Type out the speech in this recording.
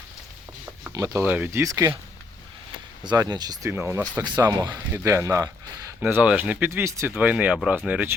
Металеві диски. Задня частина у нас так само йде на незалежній підвісці, двойний образний рычаг.